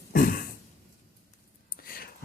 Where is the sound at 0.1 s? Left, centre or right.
Left.